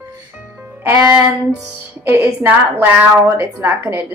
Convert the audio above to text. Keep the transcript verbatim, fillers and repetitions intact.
And it is not loud. It's not gonna